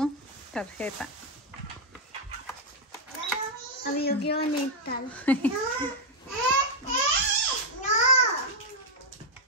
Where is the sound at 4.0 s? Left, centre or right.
Left.